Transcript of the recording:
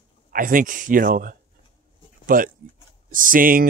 I think, you know, but seeing